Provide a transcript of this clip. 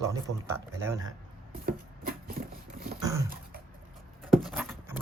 กล่องที่ผมตัดไปแล้วนะฮะ